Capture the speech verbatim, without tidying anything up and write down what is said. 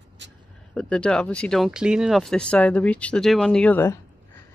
But they don't, obviously don't clean it off this side of the beach, they do on the other.